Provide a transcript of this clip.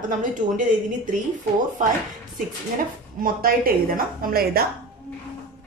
അപ്പോൾ നമ്മൾ 2-ന്റെ എഴുതി 3 4 5 6 ഇങ്ങനെ മൊത്തമായിട്ട് എഴുതണം. നമ്മൾ എഴുതാം.